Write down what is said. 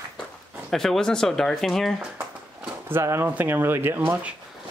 If it wasn't so dark in here, because I don't think I'm really getting much.